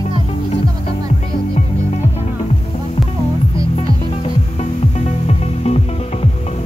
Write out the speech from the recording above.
नीचे तो मतलब बन रही होती है वीडियो। यहाँ 1 4 6 7 होना है।